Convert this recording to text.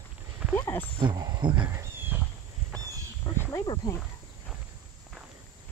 Yes. Oh, okay. First labor pain.